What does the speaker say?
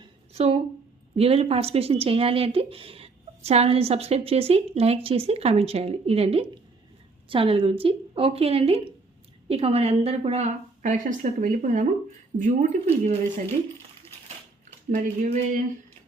So giveaway participation చేయాలి అంటే ఛానల్ని సబ్స్క్రైబ్ చేసి, లైక్ చేసి, కామెంట్ చేయాలి. ఇదండి ఛానల్ గురించి. ఓకేనండి, ఇక మరి అందరూ కూడా కలెక్షన్స్లోకి వెళ్ళిపోదాము. బ్యూటిఫుల్ గివ్ అవేస్ అండి. మరి గివ్ అవే.